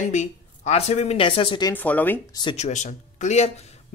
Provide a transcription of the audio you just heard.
RCB necessity in following situation. Clear?